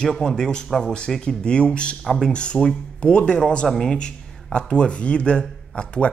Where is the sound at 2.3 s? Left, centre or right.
Left.